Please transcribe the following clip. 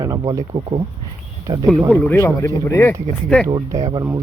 না, বলে কোকো। এটা দেখে অনেক খুশি হয়েছে, থেকে থেকে দৌড় দেয় আবার।